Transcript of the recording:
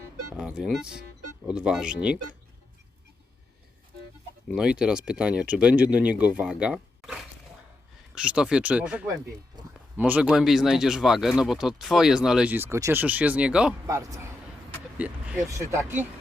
A więc odważnik. No i teraz pytanie, czy będzie do niego waga? Krzysztofie, czy Może głębiej. Może głębiej znajdziesz wagę? No bo to twoje znalezisko. Cieszysz się z niego? Bardzo. Pierwszy taki.